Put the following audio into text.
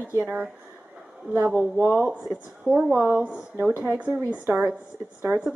Beginner level waltz. It's 4 waltz, no tags or restarts. It starts at